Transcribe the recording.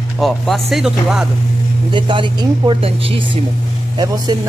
Ó, passei do outro lado. Um detalhe importantíssimo é você